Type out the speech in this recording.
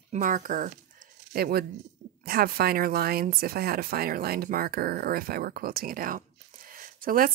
marker. It would have finer lines if I had a finer lined marker or if I were quilting it out. So let's